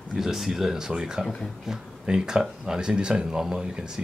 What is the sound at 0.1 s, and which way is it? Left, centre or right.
Speech, centre.